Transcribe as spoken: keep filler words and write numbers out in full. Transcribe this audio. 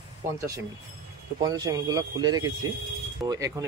পঞ্চাশ এমএল। তো পঞ্চাশ এমএলগুলো খুলে রেখেছি। তো এখন।